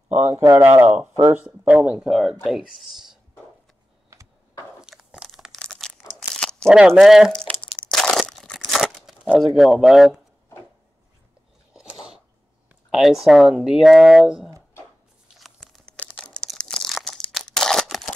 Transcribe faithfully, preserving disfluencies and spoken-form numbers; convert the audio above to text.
On card auto. First Bowman card base. What up, man? How's it going, bud? Isan Diaz.